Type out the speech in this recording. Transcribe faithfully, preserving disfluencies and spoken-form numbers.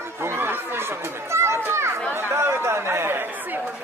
どんぐり一生懸命食べたね。